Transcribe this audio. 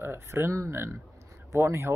Frind un waut nich.